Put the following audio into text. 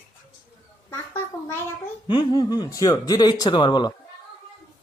বাপ্পা কুম্বাই রাখুই। হুম হুম হুম sure, যেটা ইচ্ছা তোমার বলো।